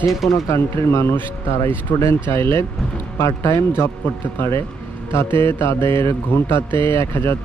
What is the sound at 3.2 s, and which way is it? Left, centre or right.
Speech, left.